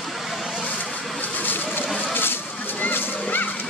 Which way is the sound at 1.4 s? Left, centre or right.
Left.